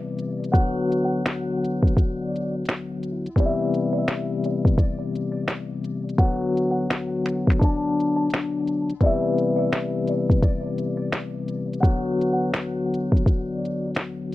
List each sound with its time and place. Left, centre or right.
1.0 s music: centre
3.5 s music: centre
6.7 s music: centre
11.8 s music: centre